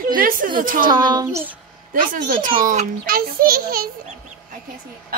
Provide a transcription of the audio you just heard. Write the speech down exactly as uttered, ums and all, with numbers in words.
This is a Tom. This is a Tom. I see his. I can't see.